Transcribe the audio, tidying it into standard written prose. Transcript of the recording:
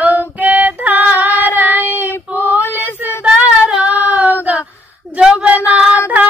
के धारई पुलिस दारोगा, जोबना।